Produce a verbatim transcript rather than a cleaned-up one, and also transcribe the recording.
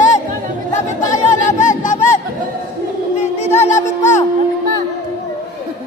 Lapit pa kayo, lapit, lapit! Dito, lapit pa! Lapit pa!